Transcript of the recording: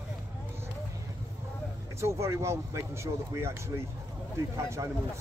It's all very well making sure that we actually do catch animals.